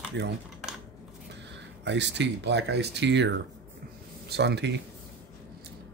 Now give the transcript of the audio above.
You know, iced tea, black iced tea or sun tea.